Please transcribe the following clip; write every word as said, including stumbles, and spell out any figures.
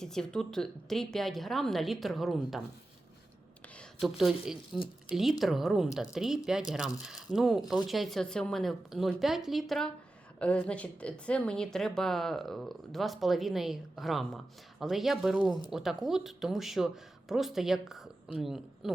Тут три-п'ять грам на літр ґрунта. Тобто е, літр ґрунта три-п'ять грам. Ну, виходить, це у мене нуль цілих п'ять десятих літра, е, значить, це мені треба е, два з половиною грама. Але я беру отак от, тому що просто як, м, ну,